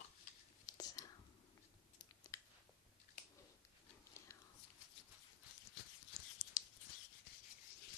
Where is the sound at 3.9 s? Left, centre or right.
Left.